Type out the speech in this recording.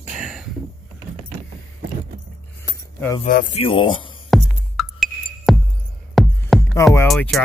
Of fuel. Oh well, we tried.